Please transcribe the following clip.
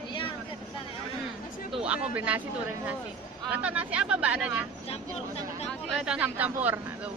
Tuh, aku beli nasi tuh, beli nasi. Atau nasi apa, Mbak, adanya? Campur, campur. Oh, campur-campur. Tuh.